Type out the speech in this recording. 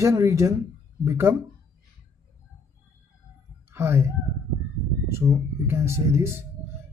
Region become high. So we can say this.